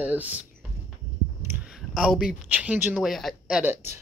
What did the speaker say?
Is I'll be changing the way I edit.